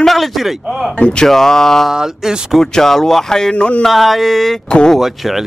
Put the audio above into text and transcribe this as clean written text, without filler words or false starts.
Maqli jiray jaal isku jaal waxaynu nahay kuwa jecel.